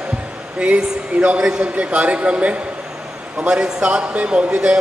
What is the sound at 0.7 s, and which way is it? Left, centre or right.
Speech, right.